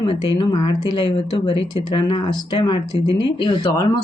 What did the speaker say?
ಮತ್ತೇನು ಮಾಡ್ತಿಲ್ಲ ಇವತ್ತು, ಬರೀ ಚಿತ್ರಾನ್ನ ಅಷ್ಟೇ ಮಾಡ್ತಿದ್ದೀನಿ ಇವತ್ತು. ಆಲ್ಮೋಸ್ಟ್.